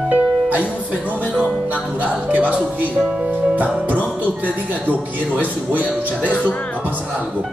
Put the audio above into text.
Hay un fenómeno natural que va a surgir. Tan pronto usted diga, yo quiero eso y voy a luchar eso, va a pasar algo.